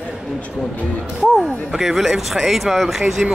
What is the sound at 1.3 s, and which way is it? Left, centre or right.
Speech, centre.